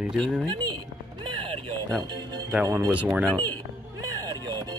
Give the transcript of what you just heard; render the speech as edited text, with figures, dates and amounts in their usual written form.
You do anything? That one was worn out.